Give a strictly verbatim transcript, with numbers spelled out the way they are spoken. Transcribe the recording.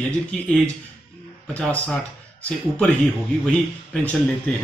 है, जिनकी एज पचास साठ से ऊपर ही होगी, वही पेंशन लेते हैं।